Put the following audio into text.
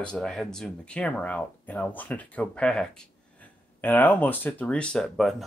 That I hadn't zoomed the camera out, and I wanted to go back, and I almost hit the reset button.